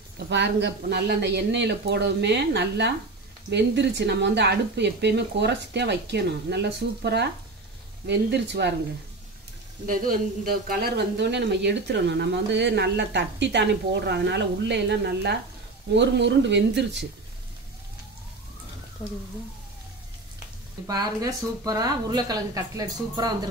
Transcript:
இப்போ பாருங்க, நல்லா அந்த எண்ணெயில் போடவுமே நல்லா வெந்துருச்சு. நம்ம வந்து அடுப்பு எப்பயுமே குறைச்சிட்டே வைக்கணும். நல்லா சூப்பராக வெந்துருச்சு பாருங்க. இந்த கலர் வந்தோடனே நம்ம எடுத்துடணும். நம்ம வந்து நல்லா தட்டி தானே போடுறோம், அதனால உள்ளே எல்லாம் நல்லா மொறு மொருண்டு வெந்துருச்சு. பாருங்க, சூப்பராக உருளைக்கிழங்கு கட்லெட் சூப்பராக வந்துருச்சு.